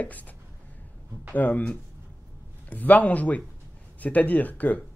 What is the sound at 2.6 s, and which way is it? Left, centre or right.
Speech, left.